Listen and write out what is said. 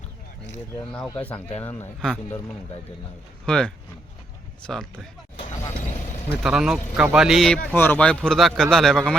म्हणजे ते नाव काय सांगता येणार नाही. सुंदर म्हणून काय ते नाव. होय, चालतंय. मित्रांनो, कबाली 4x4 दाखल झालाय बघा.